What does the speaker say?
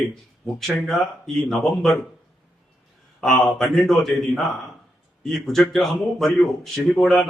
ముఖ్యంగా ఈ నవంబరు 12వ తేదీన ఈ కుజగ్రహము మరియు శని కూడా.